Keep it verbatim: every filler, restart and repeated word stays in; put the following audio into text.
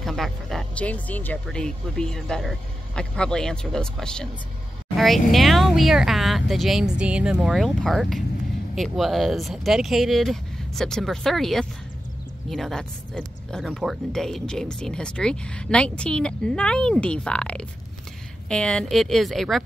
Come back for that. James Dean Jeopardy would be even better. I could probably answer those questions. All right, now we are at the James Dean Memorial Park. It was dedicated September thirtieth. You know, that's a, an important day in James Dean history, nineteen ninety-five. And it is a